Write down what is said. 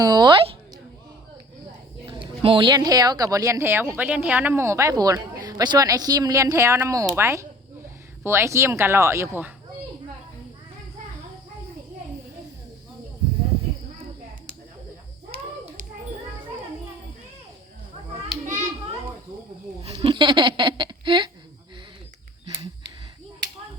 โอ้ย หมู่เลียนแถวกับบ่เลียนแถว ผู้ไปเลียนแถวนำหมู่ไปผู้ ไปชวนไอ้คิมเลียนแถวนำหมู่ไป ผู้ไอ้คิมก็เลาะอยู่ผู้